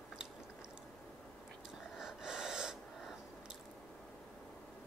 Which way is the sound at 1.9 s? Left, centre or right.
Centre.